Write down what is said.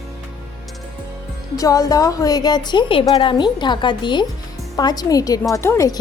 জল দেওয়া হয়ে গেছে। এবার আমি ঢাকা দিয়ে 5 মিনিটের মতো রেখে।